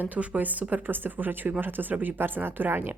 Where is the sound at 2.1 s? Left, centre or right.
Right.